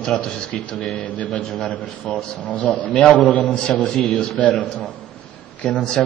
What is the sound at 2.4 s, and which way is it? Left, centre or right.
Speech, left.